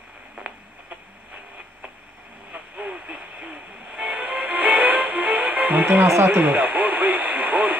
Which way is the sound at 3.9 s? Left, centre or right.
Right.